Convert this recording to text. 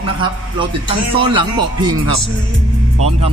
นะครับ เราติดตั้งซ่อนหลังเบาะพิงครับ พร้อมทำ